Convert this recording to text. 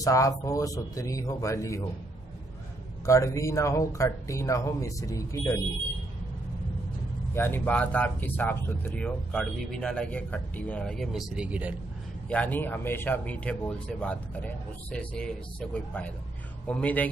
साफ हो, सुथरी हो, भली हो, कड़वी ना हो, खट्टी ना हो, मिश्री की डली हो। यानी बात आपकी साफ सुथरी हो, कड़वी भी ना लगे, खट्टी भी ना लगे, मिश्री की डली। यानी हमेशा मीठे बोल से बात करें, उससे से इससे कोई फ़ायदा। उम्मीद है।